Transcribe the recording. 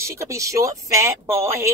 She could be short, fat, bald head.